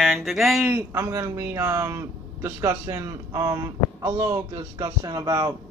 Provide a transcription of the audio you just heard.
And today I'm gonna be discussing a little discussion about